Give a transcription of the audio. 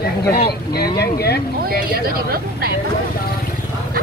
Ôi, cái gì rất đẹp.